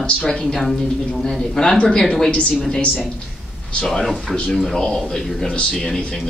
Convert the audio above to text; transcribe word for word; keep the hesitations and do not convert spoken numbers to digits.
Striking down an individual mandate. But I'm prepared to wait to see what they say. So I don't presume at all that you're gonna see anything.